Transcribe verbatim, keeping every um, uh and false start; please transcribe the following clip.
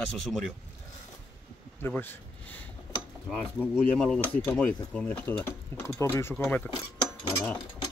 Ja sam se umorio. Ne boj se. Trebali smo ulje malo da sipamo i tako nešto da. To bi išao kao metak. Pa da.